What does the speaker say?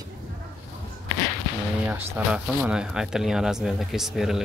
Eng yaxshi tarafi, mana aytilgan razmerda kesib berilgan.